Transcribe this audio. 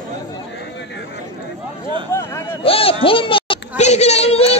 Bomba. Bir gilam.